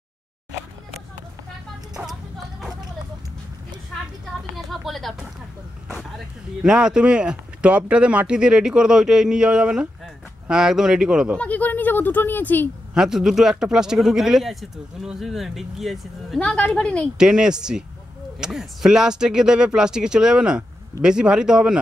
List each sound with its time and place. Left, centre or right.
4.4 s a sound: centre
5.9 s vehicle: centre
6.6 s speech: centre
11.3 s speech: centre
12.9 s speech: centre
16.3 s a woman's voice: centre
17.2 s speech: centre